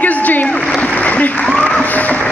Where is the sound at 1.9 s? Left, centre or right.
Left.